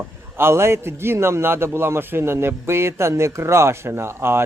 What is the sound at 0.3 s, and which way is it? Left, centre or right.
A man's voice, right.